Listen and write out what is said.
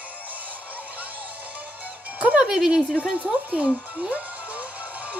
Guck mal, Baby Daisy, du kannst hochgehen. Ja?